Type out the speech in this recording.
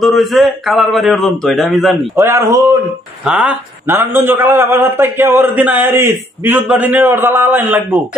রয়েছে কালার বাড়ি পর্যন্ত, এটা আমি জানি। ওই আর হন, হ্যাঁ নারায়ণগঞ্জ কালার আবার সাতটা কি পরের দিন আয়ারিস, বৃহস্পতিবার দিনের ওর জ্বালা লাইন লাগবো।